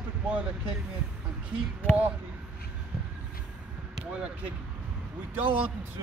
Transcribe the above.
While they're kicking it and keep walking while they're kicking. We don't want them to do